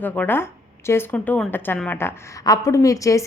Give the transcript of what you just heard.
కూడా చేసుకుంటూ ఉండొచ్చు అనమాట. అప్పుడు మీరు చేసే.